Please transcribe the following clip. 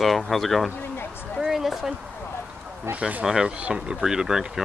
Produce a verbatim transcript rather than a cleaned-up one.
So, how's it going? We're in this one. Okay, I have something for you to drink if you want.